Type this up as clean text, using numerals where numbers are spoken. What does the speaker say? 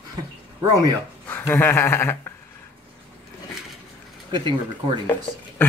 Romeo. Good thing we're recording this.